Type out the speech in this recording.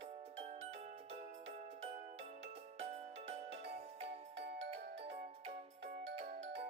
(no speech)